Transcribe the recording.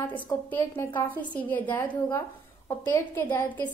इसको पेट में काफ़ी सीवियर दर्द होगा और पेट के दर्द के।